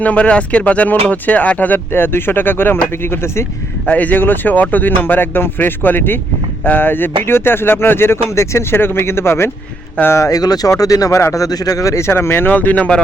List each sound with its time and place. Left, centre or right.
0.0 s speech: left
3.8 s speech: left
10.2 s speech: left
11.3 s speech: left